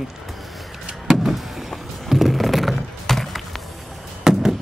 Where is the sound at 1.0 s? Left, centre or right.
Centre.